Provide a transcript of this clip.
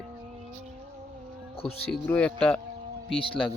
খুব শীঘ্রই একটা পিস লাগবে।